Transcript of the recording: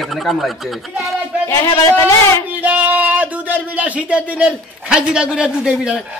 কামড়াইছে। একেবারে তাহলে বিড়া দুধের বিড়া, শীতের দিনের খাজিরা করে দুধের বিড়া।